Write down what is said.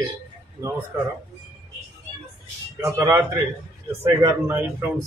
నమస్కారం. గత రాత్రి ఎస్ఐ గారు నైట్ రౌండ్స్.